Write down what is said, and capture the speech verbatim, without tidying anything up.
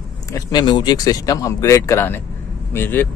इसमें music system upgrade कराने। Music.